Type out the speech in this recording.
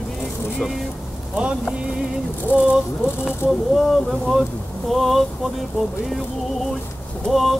Віків. Амінь. Господу помолимось, Господи, помилуй.